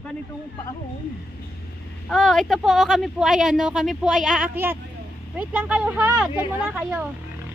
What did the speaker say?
Ganitong paahon. Oh, ito po, oh, kami po ay ano, kami po ay aakyat. Wait lang kayo ha, diyan muna kayo.